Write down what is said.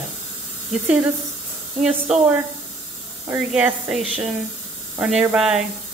You see this in your store or your gas station or nearby?